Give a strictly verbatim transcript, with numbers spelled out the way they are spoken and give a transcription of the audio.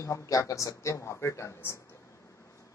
हम क्या कर सकते हैं, वहाँ पे टर्न ले सकते हैं।